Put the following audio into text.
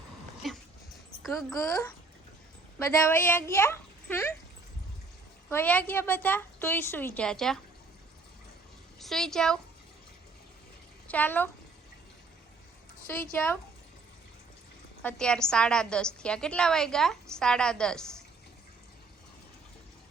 ગુગુ, બધા વયા ગયા? વયા ગયા બધા? તુંય સુઈ જા, જા સુઈ જાવ. ચાલો સુઈ જાવ. અત્યારે 10:30 થયા. કેટલા વાગ્યા? 10:30.